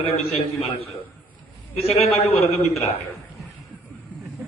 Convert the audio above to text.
मिशांची माणसं, हे सगळे माझे वर्गमित्र आहेत.